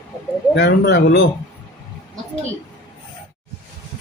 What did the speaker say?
ಯಾರು ಉಂಡು. ಮಕ್ಕಿ.